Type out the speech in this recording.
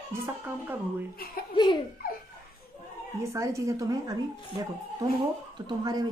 ये सब काम कब हुए? ये सारी चीज़ें तुम्हें अभी देखो, तुम हो तो तुम्हारे में।